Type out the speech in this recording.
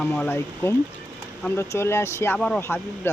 আসসালামু আলাইকুম। আমরা চলে আসি আবারও হাবিব।